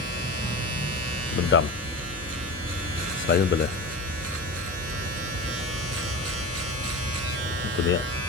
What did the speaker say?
ดำๆสไลด์ขึ้นไปเลย ตัวนี้